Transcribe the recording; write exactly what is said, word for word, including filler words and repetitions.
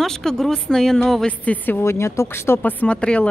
Немножко грустные новости сегодня. Только что посмотрела.